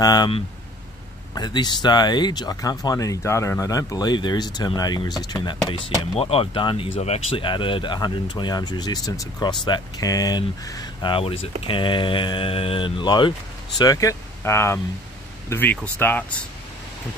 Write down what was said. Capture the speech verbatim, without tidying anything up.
Um, at this stage, I can't find any data, and I don't believe there is a terminating resistor in that P C M. What I've done is I've actually added a hundred and twenty ohms resistance across that C A N, uh, what is it, C A N low circuit. Um, the vehicle starts.